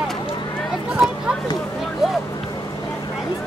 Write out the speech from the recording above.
Let's go buy a puppy. Friends.